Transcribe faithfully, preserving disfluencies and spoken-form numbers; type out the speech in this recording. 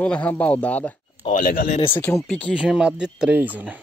Vou levar uma baldada. Olha, galera, esse aqui é um piqui gemado de três, olha.